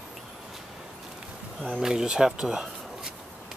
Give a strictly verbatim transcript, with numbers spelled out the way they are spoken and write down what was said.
I may just have to